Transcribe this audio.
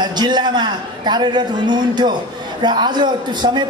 जिल्लामा कार्यरत हुनुहुन्थ्यो र आज त्यो समय।